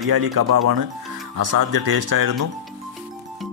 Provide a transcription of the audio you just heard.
ഹരിയാലി കബാബാണ്. അസാധ്യ ടേസ്റ്റായിരുന്നു.